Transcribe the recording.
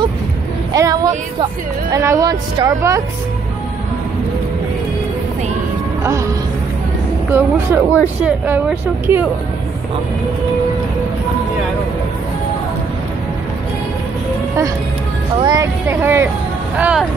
And I want Starbucks. Same. Oh, we're so cute. Yeah, I don't know. My legs, they hurt.